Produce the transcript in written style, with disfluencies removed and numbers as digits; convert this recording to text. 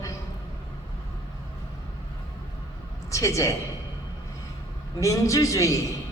체제, 민주주의.